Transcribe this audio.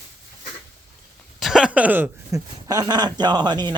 ถ้าหน้าจอนี่นะ